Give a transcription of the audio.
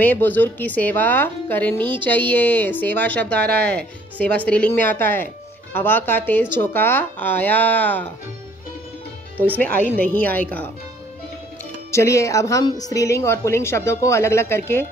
हमें बुजुर्ग की सेवा करनी चाहिए। सेवा शब्द आ रहा है, सेवा स्त्रीलिंग में आता है। हवा का तेज झोंका आया, तो इसमें आई नहीं आएगा। चलिए अब हम स्त्रीलिंग और पुल्लिंग शब्दों को अलग अलग करके।